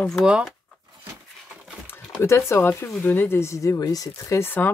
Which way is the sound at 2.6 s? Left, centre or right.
Left.